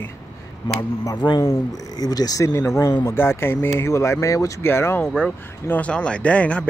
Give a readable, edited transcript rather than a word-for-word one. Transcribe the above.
My room, it was just sitting in the room. A guy came in, he was like, man, what you got on, bro? You know what I'm saying? I'm like, dang, I